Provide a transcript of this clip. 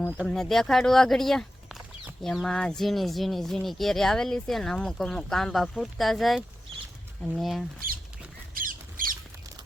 હું તમને દેખાડું આગળિયા, એમાં ઝીણી ઝીણી ઝીણી કેરી આવેલી છે ને અમુક અમુક આંબા ફૂટતા જાય અને.